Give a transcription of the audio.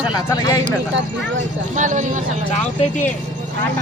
चला चला, या इकडे. मिठात भिजवायचा. चावतंय ते.